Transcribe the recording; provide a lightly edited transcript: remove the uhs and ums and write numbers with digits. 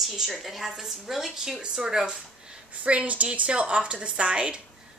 T-shirt that has this really cute sort of fringe detail off to the side.